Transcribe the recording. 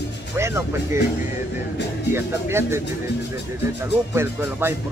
Bueno, pues que y estar bien de salud, pues lo más importante.